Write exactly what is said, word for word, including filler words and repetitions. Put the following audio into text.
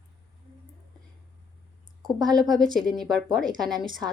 খুব ভালোভাবে চেলে নেবার পর এখানে আমি স্বাদ।